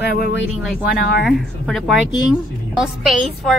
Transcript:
We're waiting like 1 hour for the parking. No space for